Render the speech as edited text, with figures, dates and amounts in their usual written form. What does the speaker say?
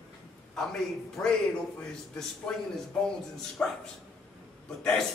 I made bread over his displaying his bones and scraps. But that's